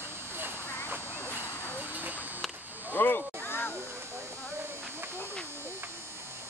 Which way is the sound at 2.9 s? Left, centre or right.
Left.